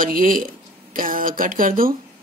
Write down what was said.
और ये कट कर दो।